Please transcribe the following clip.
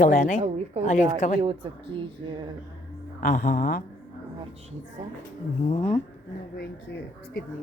Зелений? Оливковий. Оливковий, да, і оце такий горчиця. Новенькі, спідниці.